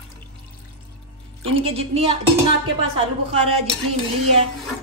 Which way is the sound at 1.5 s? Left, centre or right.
Right.